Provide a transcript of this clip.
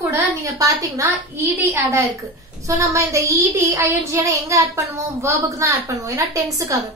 கூட நீங்க பாத்தீங்கன்னா இடி ஆட் ஆயிருக்கு. சோ நம்ம இந்த இடி ஐஎன்ஜி எங்க ஆட் பண்ணுவோம்? வேர்புக்கு தான் ஆட் பண்ணுவோம், ஏன்னா டென்ஸுக்காக.